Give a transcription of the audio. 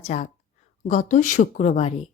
যাক, গত শুক্রবারে।